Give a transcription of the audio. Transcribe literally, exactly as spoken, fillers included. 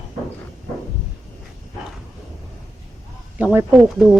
ลองไปปลูกดู